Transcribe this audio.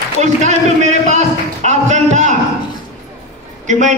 उस टाइम पे मेरे पास ऑप्शन था कि मैं।